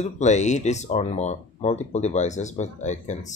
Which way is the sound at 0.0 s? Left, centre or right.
Left.